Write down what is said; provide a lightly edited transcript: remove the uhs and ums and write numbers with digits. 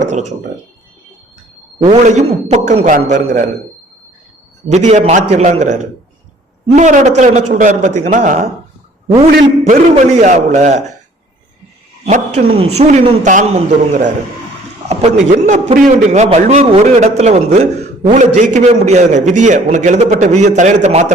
இடத்துல சொல்றாரு. ஊழையும் முப்பக்கம் காண்பாருங்கிறாரு, விதியை மாத்திரலாங்கிறாரு. இன்னொரு இடத்துல என்ன சொல்றாரு பார்த்தீங்கன்னா, ஊழில் பெருவழி ஆவுல மற்றனும் சூழினும் தான் முந்துருங்கிறாரு. அப்ப இங்க என்ன புரிய வேண்டியதுன்னா, வள்ளுவர் ஒரு இடத்துல வந்து ஊழை ஜெயிக்கவே முடியாதுங்க, விதியை உனக்கு எழுதப்பட்ட விதியை தலையெழுத்தை மாற்ற.